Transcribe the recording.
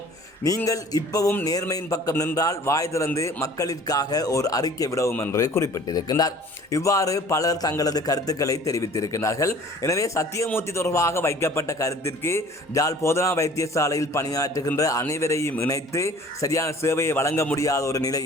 நீங்கள் இப்பவும் நேர்மையின் பக்கம் நின்றால் வாய் திறந்து மக்களிற்காக ஒரு அறிக்கை விடவும் என்று குறிப்பிட்டிருக்கின்றார். இவ்வாறு பலர் தங்களது கருத்துக்களை தெரிவித்திருக்கிறார்கள். எனவே சத்தியமூர்த்தி தொடர்பாக வைக்கப்பட்ட கருத்திற்கு யாழ் போதனா வைத்தியசாலையில் பணியாற்றுகின்ற அனைவரையும் இணைத்து சரியான சேவையை வழங்க முடியாத ஒரு நிலை.